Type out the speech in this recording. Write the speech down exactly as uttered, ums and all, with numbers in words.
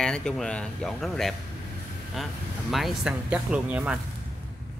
Nói chung là dọn rất là đẹp. Đó, máy xăng chất luôn nha mấy anh.